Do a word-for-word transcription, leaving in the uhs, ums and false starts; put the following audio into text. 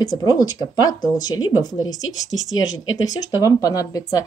Проволочка потолще, либо флористический стержень. Это все, что вам понадобится.